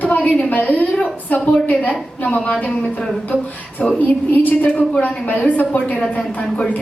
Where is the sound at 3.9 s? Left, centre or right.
Left.